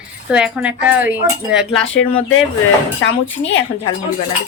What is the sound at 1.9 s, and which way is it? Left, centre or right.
Speech, left.